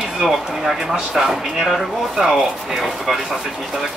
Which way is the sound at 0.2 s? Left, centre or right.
Centre.